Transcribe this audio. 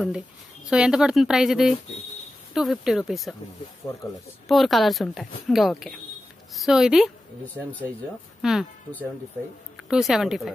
ఉంది. సో ఎంత పడుతుంది ప్రైస్ ఇది? 250 rupees. Four colours. Four colours ఉంటాయి. ఓకే. సో ఇది ఇది same size, 275. 275.